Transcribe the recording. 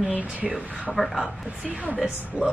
Need to cover up. Let's see how this looks.